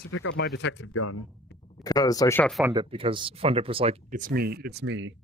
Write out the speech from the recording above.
To pick up my detective gun because I shot Fundip because Fundip was like, "It's me, it's me."